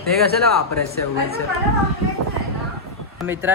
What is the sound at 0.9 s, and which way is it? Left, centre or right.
Speech, right.